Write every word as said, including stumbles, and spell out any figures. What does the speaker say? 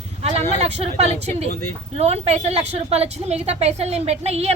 వాళ్ళ అమ్మ లక్ష రూపాయలు ఇచ్చింది లోన్ పైసలు లక్ష రూపాయలు ఇచ్చింది. మిగతా పైసలు నేను పెట్టిన. ఈఎంఐ.